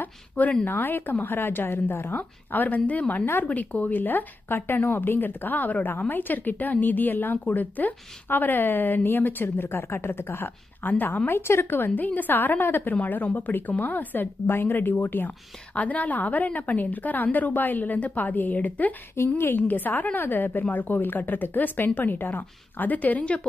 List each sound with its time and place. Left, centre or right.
0.0 s a woman's voice: left
3.4 s speech: centre
3.8 s a woman's voice: left